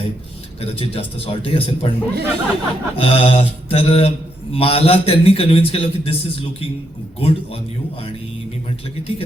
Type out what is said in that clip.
आहे, कदाचित जास्त सॉल्टही असेल, पण तर मला त्यांनी कन्व्हिन्स केलं की this is looking good on you आणि मी म्हटलं की ठीक आहे.